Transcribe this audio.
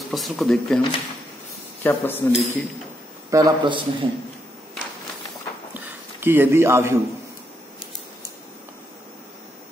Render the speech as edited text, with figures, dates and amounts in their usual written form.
प्रश्न को देखते हैं। क्या प्रश्न देखिए, पहला प्रश्न है कि यदि आव्यूह।